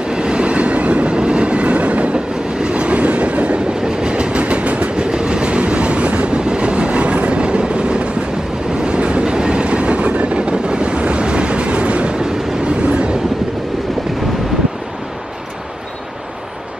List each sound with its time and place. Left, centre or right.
0.1 s train: right